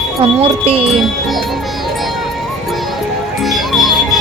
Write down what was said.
મૂર્તિ.